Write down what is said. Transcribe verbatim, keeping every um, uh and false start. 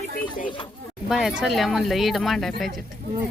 बाया चालल्या म्हणलं इड मांडाय पाहिजेत.